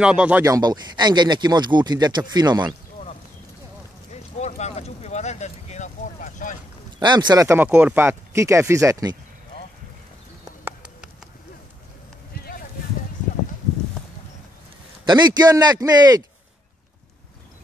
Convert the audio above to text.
Az agyamba. Engedj neki mosgótni, de csak finoman. Nincs korpánk, a csupival rendezni kéne a korpát, Sanyi. Nem szeretem a korpát, ki kell fizetni. De mik jönnek még?